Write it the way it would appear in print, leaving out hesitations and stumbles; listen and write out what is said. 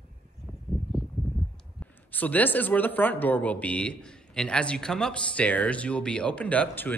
So this is where the front door will be. And as you come upstairs, you will be opened up to